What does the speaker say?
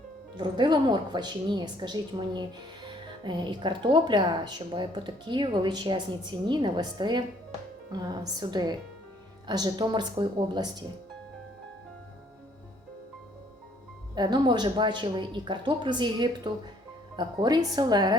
Вродила морква чи ні, скажіть мені, і картопля, щоб по такій величезній ціні не вести сюди, аж Житомирської області. Ну, ми вже бачили і картоплю з Єгипту, а корінь селери.